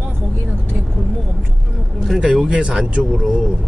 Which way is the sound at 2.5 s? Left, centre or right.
Centre.